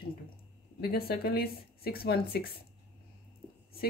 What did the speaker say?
2. Biggest circle is 616.